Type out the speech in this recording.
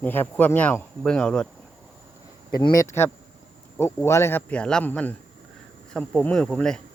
นี่ครับความยาวเบิ่งเอารถ เป็นเม็ดครับ โอ้อัวเลยครับเผียล่ำมัน ซัมโปมือผมเลย